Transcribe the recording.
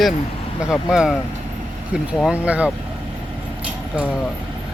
นนะครับมา ขึ้นของนะครับ ก็